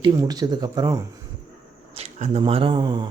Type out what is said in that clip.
வெட்டி முடித்ததுக்கப்புறம் அந்த மரம்.